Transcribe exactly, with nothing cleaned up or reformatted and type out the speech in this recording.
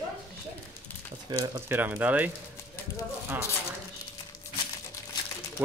Otwier- otwieramy dalej. A.